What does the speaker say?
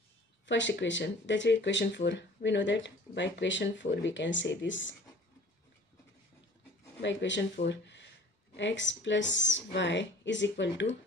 First equation, that's equation 4. We know that by equation 4 we can say this. By equation 4, x plus y is equal to